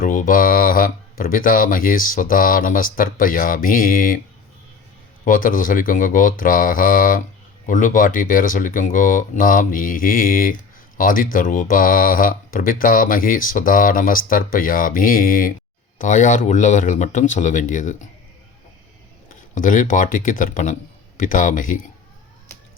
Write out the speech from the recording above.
ரூபாக பிரபிதாமகி ஸ்வதா நமஸ்தர்ப்பயாமி. கோத்திரத்தை சொல்லிக்கோங்க. கோத்ராக ஒள்ளு பாட்டி பேரை சொல்லிக்கோங்கோ. நாம் நீஹி ஆதித்தரூபாக பிரபிதாமகி ஸ்வதா நமஸ்தர்ப்பயாமி. தாயார் உள்ளவர்கள் மட்டும் சொல்ல வேண்டியது. முதலில் பாட்டிக்கு தர்ப்பணம். பிதாமகி.